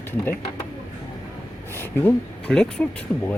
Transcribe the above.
같은데? 이건 black salt는 뭐야?